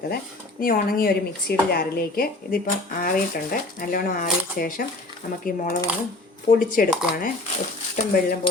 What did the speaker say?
ഇനി ഉണങ്ങിയ ഒരു മിക്സിയുടെ ജാറിലേക്ക് ഇതിപ്പം ആറിയിട്ടുണ്ട്. നല്ലോണം ആറിയ ശേഷം നമുക്ക് ഈ മുളകൊന്ന് പൊടിച്ചെടുക്കുവാണ്. ഒട്ടും വെള്ളം.